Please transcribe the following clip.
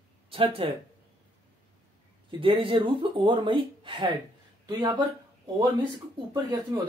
छत है। There is a roof over my head. तो यहाँ पर ओवर मीन्स ऊपर के अर्थ में होता।